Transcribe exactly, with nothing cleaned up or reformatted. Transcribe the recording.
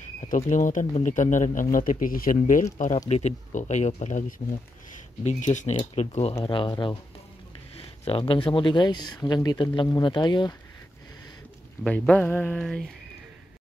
At huwag kalimutan, pindutin na rin ang notification bell para updated po kayo palagi sa mga videos na i-upload ko araw-araw. So hanggang sa muli guys, hanggang dito na lang muna tayo. Bye bye!